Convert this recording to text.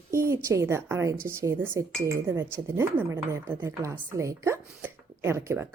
ഈ ചെയ്ത് അറേഞ്ച് ചെയ്ത് സെറ്റ് ചെയ്ത് വെച്ചതിനെ നമ്മുടെ നേരത്തെ ഗ്ലാസ്സിലേക്ക് ഇറക്കി വെക്കാം.